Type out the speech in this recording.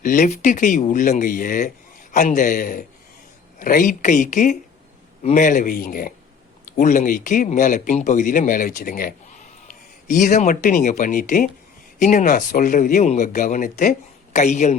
Left கை உள்ளங்கையை அந்த right கைக்கு மேலே வையுங்க. உள்ளங்கைக்கு மேலே பின்பகுதியில் மேலே வச்சிடுங்க. இதை மட்டும் நீங்கள் பண்ணிவிட்டு இன்னும் நான் சொல்கிறதையும் உங்கள் கவனத்தை கைகள்.